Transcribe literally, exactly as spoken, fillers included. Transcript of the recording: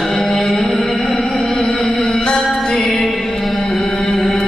جنة.